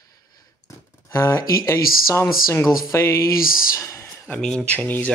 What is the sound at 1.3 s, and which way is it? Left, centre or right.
Speech, left.